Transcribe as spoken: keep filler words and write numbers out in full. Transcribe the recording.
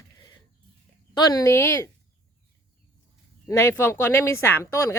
ต้นนี้ ในฟอร์มกอเนี่ยมีสามต้น